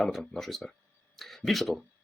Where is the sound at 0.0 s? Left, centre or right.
Centre.